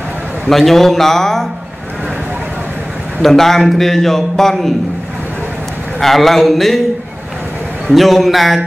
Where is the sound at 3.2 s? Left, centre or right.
Centre.